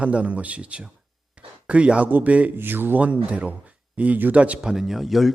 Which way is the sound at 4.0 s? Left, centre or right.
Right.